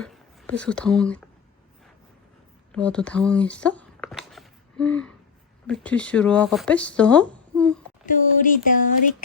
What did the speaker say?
뺏어 당황했. 로아도 당황했어? 응. 물티슈 로아가 뺐어? 응. 도리도리.